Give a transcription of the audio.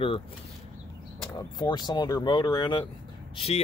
Four-cylinder motor in it. She